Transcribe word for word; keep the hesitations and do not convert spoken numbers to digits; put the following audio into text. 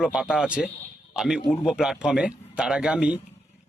পাতা আছে। আমি উঠবো প্ল্যাটফর্মে, তার আগে আমি।